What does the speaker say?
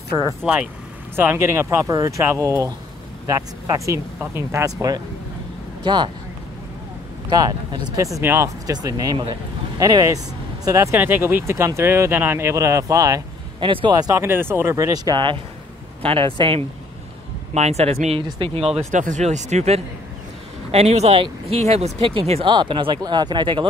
For flight. So I'm getting a proper travel vaccine fucking passport. God, that just pisses me off, just the name of it. Anyways, so that's gonna take a week to come through, then I'm able to fly. And it's cool, I was talking to this older British guy, kind of same mindset as me, just thinking all this stuff is really stupid. And he was like, he was picking his up, and I was like, can I take a look?